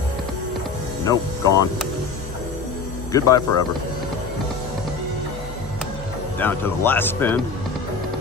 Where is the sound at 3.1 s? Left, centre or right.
Centre.